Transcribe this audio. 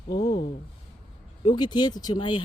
오, 여기 뒤에도 지금 아이.